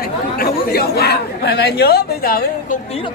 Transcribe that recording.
Phải nhớ bây giờ không tí.